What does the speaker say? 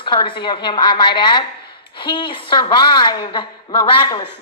Courtesy of him, I might add. He survived miraculously.